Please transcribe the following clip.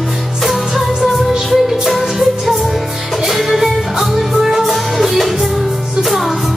Sometimes I wish we could just pretend, even if only for a while we can. So come on.